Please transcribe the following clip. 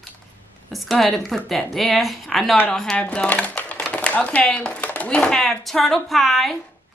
Let's go ahead and put that there. I know I don't have those. Okay, we have turtle pie.